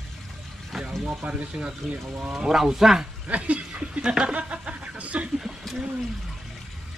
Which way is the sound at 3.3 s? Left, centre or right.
Right.